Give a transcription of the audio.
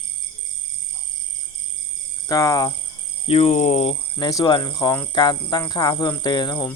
ก็อยู่ในส่วนของการตั้งค่าเพิ่มเติมนะผม